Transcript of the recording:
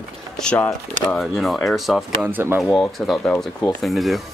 Shot, you know, airsoft guns at my wall because I thought that was a cool thing to do.